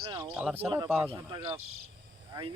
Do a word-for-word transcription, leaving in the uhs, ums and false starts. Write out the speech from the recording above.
Colour ছাড়া পাওয়া যায় না।